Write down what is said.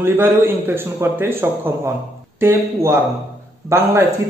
লিভারেও infection করতে সক্ষম হন। টেপ ওয়ার্ম, বাংলায়।